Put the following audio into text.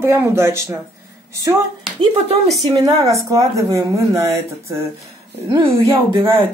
Прям удачно. Все. И потом семена раскладываем мы на этот. Ну, я убираю.